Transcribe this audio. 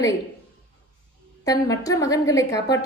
தன் மற்ற மகன்களை காப்பாற்ற.